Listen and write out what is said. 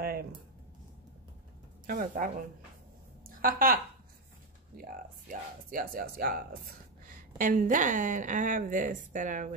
How about that one? Haha. Yes, yes, yes, yes, yes. And then I have this that I would